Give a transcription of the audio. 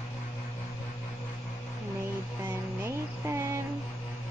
Nathan, Nathan.